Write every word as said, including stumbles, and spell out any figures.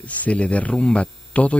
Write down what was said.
se le derrumba todo.